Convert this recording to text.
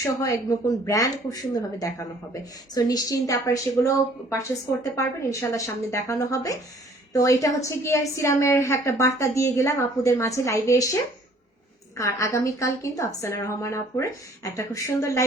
সহ এক নতুন ব্র্যান্ড খুব সুন্দরভাবে দেখানো হবে। সো নিশ্চিন্তে আপনারা সেগুলো পারচেস করতে পারবেন, ইনশাল্লাহ সামনে দেখানো হবে। তো এটা হচ্ছে গিয়ে সিরামের একটা বার্তা দিয়ে গেলাম আপুদের মাঝে লাইভে এসে। আর আগামীকাল কিন্তু আফসানা রহমান আপুর একটা খুব সুন্দর লাইভ।